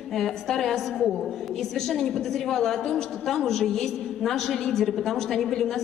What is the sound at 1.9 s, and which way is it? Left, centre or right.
A woman's voice, centre.